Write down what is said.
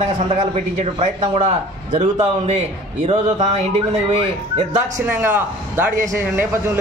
సంతకాలు పెట్టించే ప్రయత్నం కూడా జరుగుతూ ఉంది. ఈరోజు తన ఇంటి మీదకి పోయి నిర్దాక్షిణ్యంగా దాడి చేసే నేపథ్యంలో.